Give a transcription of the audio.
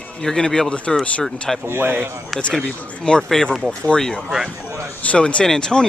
You're going to be able to throw a certain type of way that's going to be more favorable for you. Right. So in San Antonio,